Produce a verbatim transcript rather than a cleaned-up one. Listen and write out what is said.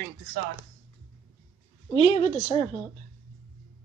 Drink the sauce. We didn't put the syrup up.